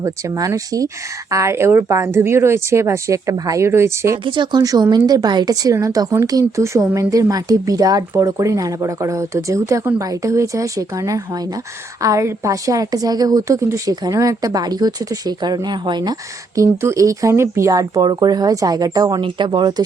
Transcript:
হচ্ছে মানসী, আর ওর বান্ধবীও রয়েছে, পাশে একটা ভাইও রয়েছে। আগে যখন সৌমেনদের বাড়িটা ছিল না তখন কিন্তু সৌমেনদের মাঠে বিরাট বড় করে নাড়াপড়া করা হতো। যেহেতু এখন বাড়িটা হয়ে যায় সে কারণে আর হয় না। আর পাশে আর একটা জায়গা হতো, কিন্তু সেখানেও একটা বাড়ি হচ্ছে, তো সেই কারণে আর হয় না। কিন্তু এইখানে বিরাট বড় করে হয়, জায়গাটাও অনেকটা বড়, তো।